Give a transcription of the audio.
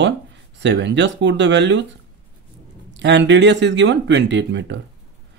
7. Just put the values and radius is given 28 meter.